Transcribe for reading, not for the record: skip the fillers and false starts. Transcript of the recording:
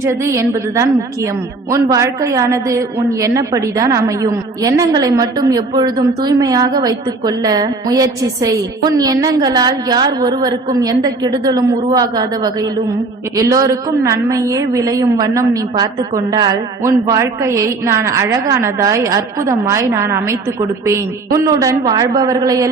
என்பதுதான் முக்கியம். உன் வாழ்க்கையானது உன் எண்ணப்படிதான் அமையும். எண்ணங்களை மட்டும் எப்பொழுதும் தூய்மையாக வைத்துக் கொள்ள முயற்சி செய். உன் எண்ணங்களால் யார் ஒருவருக்கும் எந்த கெடுதலும் உருவாகாத வகையிலும் எல்லோருக்கும் நன்மையே விளையும் வண்ணம் நீ பார்த்து கொண்டால் உன் வாழ்க்கையை நான் அழகானதாய் அற்புதமாய் நான் அமைத்துக் கொடுப்பேன். உன்னுடன் வாழ்பவர்களை.